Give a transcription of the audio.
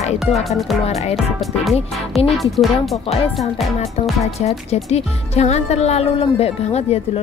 Itu akan keluar air seperti ini. Ini digoreng pokoknya sampai matang saja. Jadi jangan terlalu lembek banget ya dulur.